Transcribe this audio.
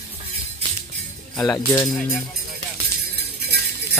Ala dyan.